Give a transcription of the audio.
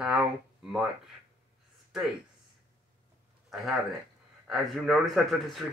How much space I have in it. As you notice, I put the